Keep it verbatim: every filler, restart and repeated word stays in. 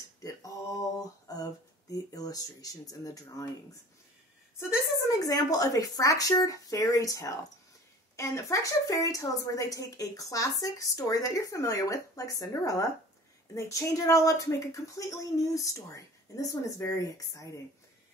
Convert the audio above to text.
Did all of the illustrations and the drawings. So this is an example of a fractured fairy tale. And the fractured fairy tale is where they take a classic story that you're familiar with, like Cinderella, and they change it all up to make a completely new story. And this one is very exciting.